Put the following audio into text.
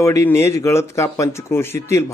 Naz गळतका पंचक्रोशीतील.